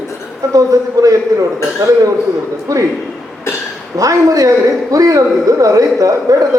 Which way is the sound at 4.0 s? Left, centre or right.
Right.